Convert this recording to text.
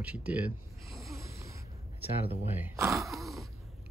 What you did, it's out of the way.